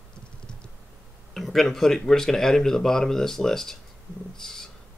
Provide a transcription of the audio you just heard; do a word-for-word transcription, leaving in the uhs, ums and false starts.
And we're gonna put it, we're just gonna add him to the bottom of this list. Let's